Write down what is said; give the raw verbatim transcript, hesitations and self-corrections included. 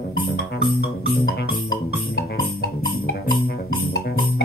(no speech)